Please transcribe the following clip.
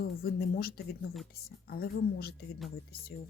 Ви не можете відновитися, але ви можете відновитися. І у